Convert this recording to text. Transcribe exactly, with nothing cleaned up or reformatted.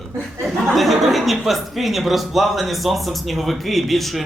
Та гібридні пастки, ніби розплавлені сонцем сніговики, більшою.